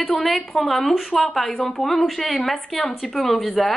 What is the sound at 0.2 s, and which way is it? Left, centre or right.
A woman's voice, centre.